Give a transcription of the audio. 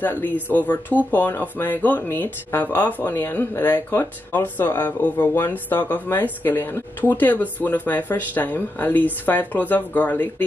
At least over 2 pounds of my goat meat. I have half onion that I cut. Also I have over 1 stalk of my scallion, 2 tablespoons of my fresh thyme, at least 5 cloves of garlic,